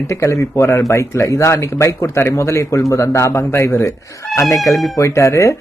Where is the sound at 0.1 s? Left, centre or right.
Left.